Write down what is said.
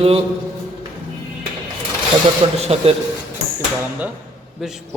অ্যাপার্টমেন্টের সাথে একটি বারান্দা, বেশ।